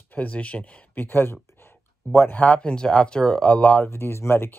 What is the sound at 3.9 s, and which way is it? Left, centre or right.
Speech, left.